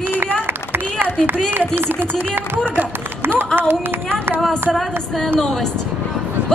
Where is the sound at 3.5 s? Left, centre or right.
Right.